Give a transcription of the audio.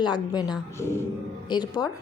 লাগবে না। এরপর।